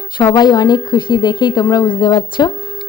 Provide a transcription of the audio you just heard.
সবাই অনেক খুশি দেখেই তোমরা বুঝতে পারছো।